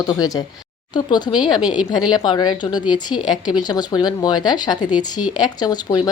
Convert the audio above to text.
মতো হয়ে যায়। তো প্রথমেই আমি এই ভ্যানিলা পাউডারের জন্য দিয়েছি 1 টেবিল চামচ পরিমাণ ময়দার সাথে দিয়েছি 1 চামচ পরিমাণ।